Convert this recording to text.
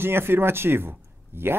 Em afirmativo.